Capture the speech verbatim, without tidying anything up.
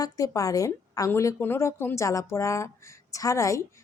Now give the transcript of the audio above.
রাখতে পারেন, আঙুলে কোনো রকম জ্বালাপোড়া ছাড়াই।